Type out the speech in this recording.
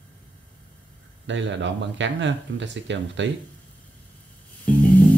Đây là đoạn băng trắng ha, chúng ta sẽ chờ một tí.